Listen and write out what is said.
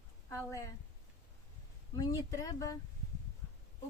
Але мені треба.